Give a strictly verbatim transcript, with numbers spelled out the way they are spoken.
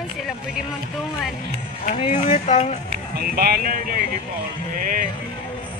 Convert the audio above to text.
Sila pwede magtungan. Ang iwit ang Ang banner na hindi pa.